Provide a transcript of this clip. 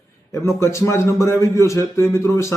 એમનો કચ્છમાં જ નંબર આવી ગયો છે, તો એ મિત્રો.